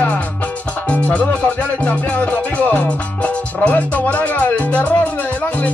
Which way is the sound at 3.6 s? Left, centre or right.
Centre.